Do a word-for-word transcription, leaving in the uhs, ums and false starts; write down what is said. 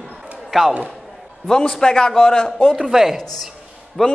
Calma. Vamos pegar agora outro vértice. Vamos